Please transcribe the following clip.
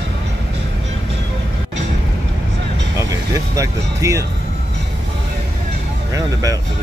Okay, this is like the 10th roundabout for